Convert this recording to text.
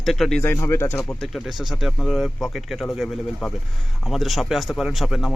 প্রত্যেকটা ডিজাইন হবে। তাছাড়া প্রত্যেকটা ড্রেসের সাথে আপনারা pocket catalogue available পাবেন। আমাদের শপে আসতে পারেন, শপের নাম।